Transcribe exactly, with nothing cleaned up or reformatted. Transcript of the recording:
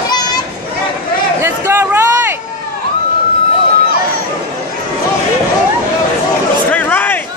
Let's go, Roy! Straight right.